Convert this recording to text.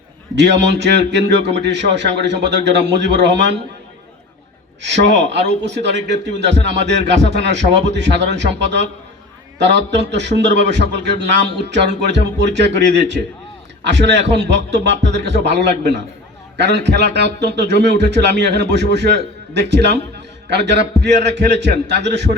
জিয়া মঞ্চের কেন্দ্রীয় কমিটির সহ সাংগঠনিক সম্পাদক জনাব মুজিবুর রহমান সহ আরও উপস্থিত অনেক নেতৃবৃন্দ আছেন। আমাদের গাছা থানার সভাপতি, সাধারণ সম্পাদক, তারা অত্যন্ত সুন্দরভাবে সকলকে নাম উচ্চারণ করেছে এবং পরিচয় করিয়ে দিয়েছে। আসলে এখন বক্তব্য আপনাদের কাছে ভালো লাগবে না, কারণ খেলাটা অত্যন্ত জমে উঠেছিল। আমি এখানে বসে বসে দেখছিলাম, কারণ যারা প্লেয়াররা খেলেছেন তাদের শরীর।